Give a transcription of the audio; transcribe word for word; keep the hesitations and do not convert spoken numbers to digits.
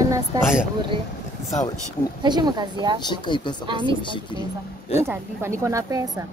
Na sitaki Haya. Bure. Sawa, shi- Heshimu kazi yako. Shika hii pesa basi Ah, mimi sitaki nishikilie. pesa. Eh? Nitalipa, niko na pesa.